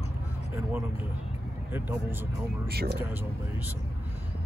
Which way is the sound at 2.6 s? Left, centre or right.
Right.